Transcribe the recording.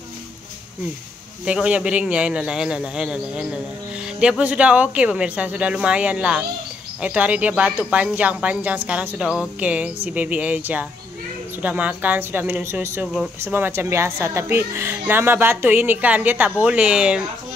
Tengoknya biringnya, enak, enak, enak, enak, enak. Dia pun sudah okey pemirsa, sudah lumayan lah. Itu hari dia batuk panjang-panjang, sekarang sudah okey si baby Eja. Sudah makan, sudah minum susu, semua macam biasa. Tapi nama batuk ini kan dia tak boleh.